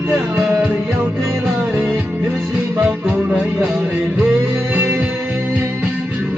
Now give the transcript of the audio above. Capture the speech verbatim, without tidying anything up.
လာရောက်သေးလာတယ်မမရှိမောင်ကိုလွမ်းရတယ်လေ။